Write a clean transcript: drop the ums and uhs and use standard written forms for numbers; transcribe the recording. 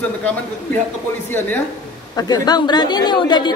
Rekaman ke pihak kepolisian ya. Oke, Bang, berarti ini udah di.